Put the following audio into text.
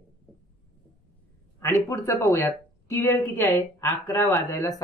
आणि पुढचं पाहूयात, ती वेळ किती आहे? 11 वाजायला.